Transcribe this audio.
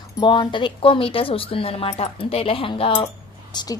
బాగుంటుంది. ఎక్కువ మీటర్స్ వస్తుందన్నమాట. అంటే లెహంగా స్టిచ్.